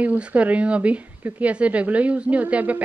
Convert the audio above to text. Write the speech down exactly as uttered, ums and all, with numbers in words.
Use कर रही हूँ अभी, क्योंकि ऐसे रेगुलर यूज़ नहीं होते। अभी।